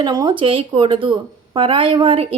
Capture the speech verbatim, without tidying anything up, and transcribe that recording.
భోజనము చేయకూడదు. పరాయి వారి.